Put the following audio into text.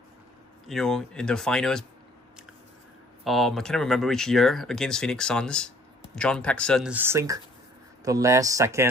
You know, in the finals, I can't remember which year, against Phoenix Suns. John Paxson sink the last second.